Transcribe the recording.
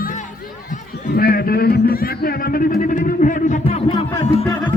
แม่ดูครับลูกแบ็คเนี่ยมานี่มานี่มานี่โอ้โหดูครับป้าคว้างแม่สุดยอดครับ